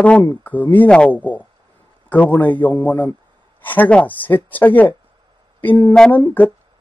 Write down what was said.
날카로운 금이 나오고 그분의 용모는 해가 세차게 빛나는 것.